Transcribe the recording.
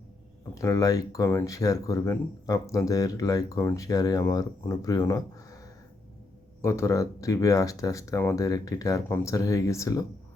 আপনারা like, comment, share করবেন। আপনাদের লাইক, কমেন্ট, শেয়ারে আমার অনুপ্রেরণা। গত রাত ট্রিপে আসতে আসতে আমাদের একটি টায়ার পাংচার হয়ে গিয়েছিল।